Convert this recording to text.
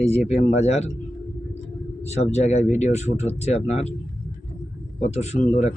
এই যে প্রেম বাজার, সব জায়গায় ভিডিও শ্যুট হচ্ছে আপনার। কত সুন্দর।